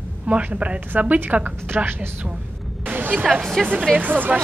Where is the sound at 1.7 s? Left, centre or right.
Right.